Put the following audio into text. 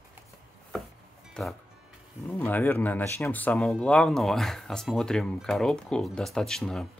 Так, ну, наверное, начнем с самого главного. Осмотрим коробку. Достаточно.